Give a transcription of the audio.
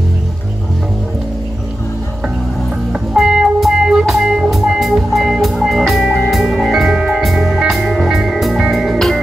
(no speech)